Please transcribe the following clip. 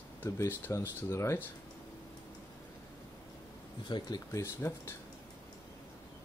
The base turns to the right. If I click base left,